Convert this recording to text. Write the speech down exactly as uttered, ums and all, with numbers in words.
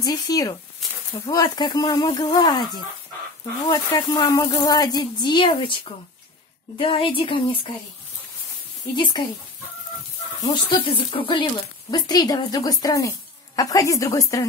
Зефиру. Вот как мама гладит. Вот как мама гладит девочку. Да, иди ко мне скорей. Иди скорей. Ну что ты закруглила? Быстрее давай с другой стороны. Обходи с другой стороны.